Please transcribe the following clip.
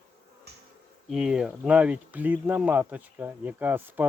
І навіть плідна маточка, яка